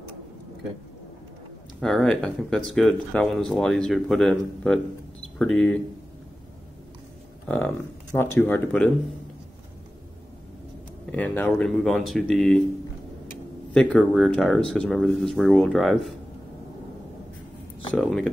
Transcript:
Okay. All right, I think that's good. That one was a lot easier to put in, but it's pretty, not too hard to put in. And now we're going to move on to the thicker rear tires, because remember this is rear wheel drive. So let me get